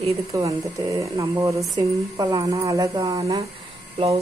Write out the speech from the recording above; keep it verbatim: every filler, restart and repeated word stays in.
இதுக்கு வந்துட்டு நம்ம ஒரு சிம்பிளான அழகான ப்ளவுஸ்.